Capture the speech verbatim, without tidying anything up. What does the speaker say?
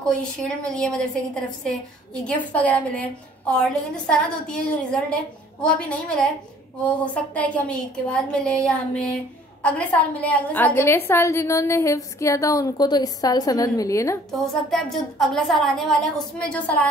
को ये शील्ड मिली है मदरसे की तरफ से, ये गिफ्ट वगैरह मिले हैं। और लेकिन जो सनद होती है, जो रिजल्ट है, वो अभी नहीं मिला है। वो हो सकता है कि हमें ईद के बाद मिले या हमें अगले साल मिले। अगले साल अगले साल जिन्होंने हिफ्ज़ किया था उनको तो इस साल सनद मिली है ना, तो हो सकता है अब जो अगला साल आने वाला है उसमें जो सालाना।